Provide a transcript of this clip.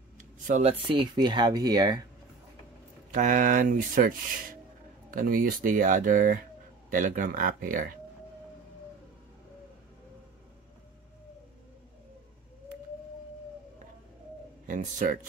So let's see if we have here. Can we search? Can we use the other Telegram app here and search?